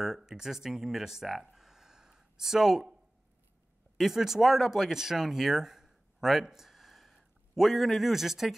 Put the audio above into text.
Existing humidistat. So if it's wired up like it's shown here, right, what you're gonna do is just take